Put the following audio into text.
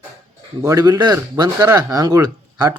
Body builder, बंद करा आंघोळ. हात.